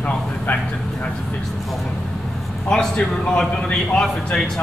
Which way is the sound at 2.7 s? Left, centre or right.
Centre.